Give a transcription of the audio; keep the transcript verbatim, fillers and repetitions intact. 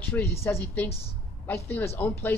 Trees. He says he thinks, likes to think of his own place.